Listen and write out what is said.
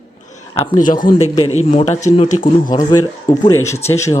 আপনি যখন দেখবেন এই মোটা চিহ্নটি কোনো হরফের উপরে এসেছে, সেই